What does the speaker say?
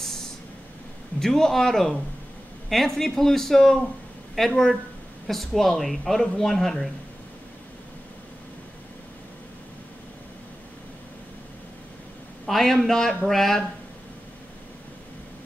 Dual auto, Anthony Peluso, Edward Pasquale, out of 100. I am not Brad.